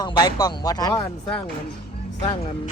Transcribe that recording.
องใบกล้องบ่ทัน เพราะอันสร้างอัน